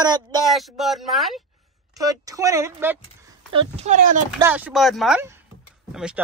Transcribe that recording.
On the dashboard, man. 220, 220 on the dashboard, man. Let me stop.